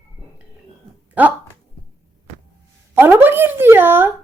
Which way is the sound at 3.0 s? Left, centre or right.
Right.